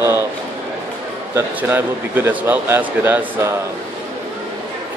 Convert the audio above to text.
That Chennai will be good as well, as good as.